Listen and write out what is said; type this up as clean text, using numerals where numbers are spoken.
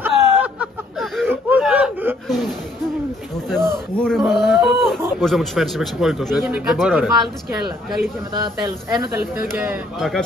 Ωρε μαλάκα. Πώς δεν μου τους φέρεις, είμαι ξυπόλυτος. Πήγαινε κάτσε και βάλ' τις και έλα. Και αλήθεια μετά τέλος. Ένα τελευταίο και... Θα κάτσω.